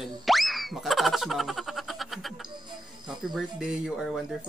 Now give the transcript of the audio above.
Makatouch, ma'am. Happy birthday, you are wonderful.